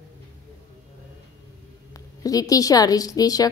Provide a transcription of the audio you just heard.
Ritisha, Ritisha.